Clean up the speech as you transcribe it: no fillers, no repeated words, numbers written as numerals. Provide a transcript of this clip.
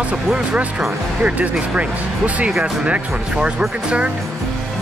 House of Blues restaurant here at Disney Springs. We'll see you guys in the next one. As far as we're concerned,